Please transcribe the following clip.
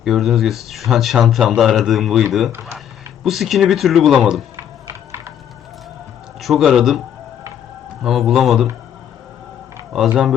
Gördüğünüz gibi şu an çantamda aradığım buydu. Bu skin'i bir türlü bulamadım. Çok aradım ama bulamadım. Bazen